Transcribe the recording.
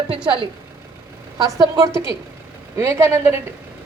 గెలిపించాలి. హస్తం గుర్తుకి వివేకానంద రెడ్డి.